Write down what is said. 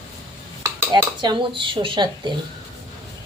1 চামচ সরষার তেল।